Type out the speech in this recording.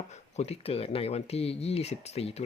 คนที่เกิดในวันที่ 24 ตุ